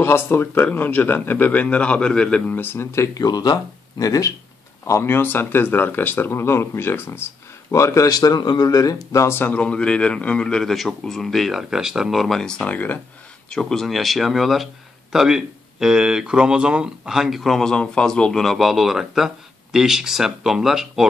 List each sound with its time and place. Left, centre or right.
0.0 s a man's voice: left; by 2.5 s centre
2.5 s speech: left
3.2 s speech: left
4.8 s speech: left
9.4 s a man's voice: centre
13.5 s speech: centre